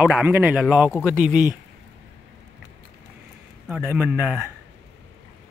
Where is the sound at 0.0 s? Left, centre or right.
Centre.